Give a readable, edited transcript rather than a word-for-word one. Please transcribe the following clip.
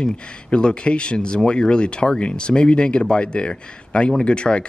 Your locations and what you're really targeting. So maybe you didn't get a bite there. Now you want to go try a